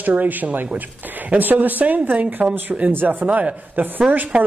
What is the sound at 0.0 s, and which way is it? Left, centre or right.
Speech, right.